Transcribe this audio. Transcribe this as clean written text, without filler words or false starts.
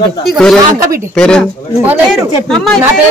పేరేంది? పేరు.